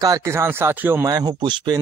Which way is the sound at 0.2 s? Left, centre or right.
Right.